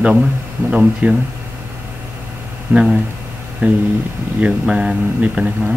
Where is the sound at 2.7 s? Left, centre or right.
Centre.